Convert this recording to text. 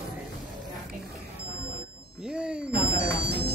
Yay!